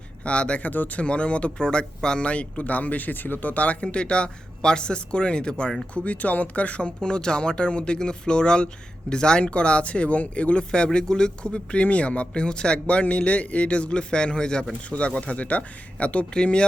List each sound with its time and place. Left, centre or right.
0.3 s a man's voice: left
2.2 s speech: left
3.5 s a man's voice: left
5.9 s speech: left
7.1 s a man's voice: left